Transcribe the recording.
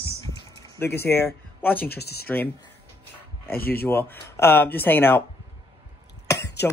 Lucas here, watching Trista stream, as usual. Just hanging out.